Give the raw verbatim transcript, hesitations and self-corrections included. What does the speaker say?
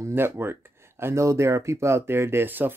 Network. I know there are people out there that suffer.